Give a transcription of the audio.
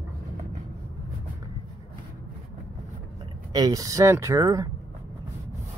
A center.